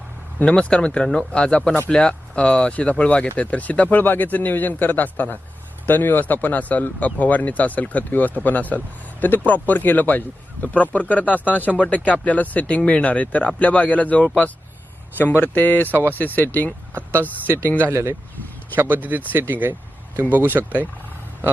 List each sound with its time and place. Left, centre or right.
0.4 s speech: centre
15.4 s speech: left
16.9 s speech: right
17.2 s speech: left
17.9 s speech: right
18.9 s speech: right